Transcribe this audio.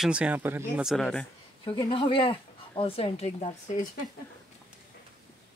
यहाँ पर नजर आ रहे हैं। क्योंकि now we are also entering that stage.